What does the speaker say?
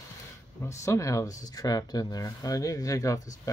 Well, somehow this is trapped in there. I need to take off this back.